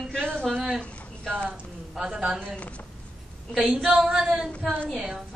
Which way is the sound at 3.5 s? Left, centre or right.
Centre.